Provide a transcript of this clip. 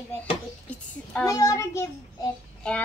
It's Mayora give it. Yeah.